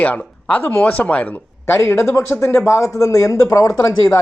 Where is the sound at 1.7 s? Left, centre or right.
Left.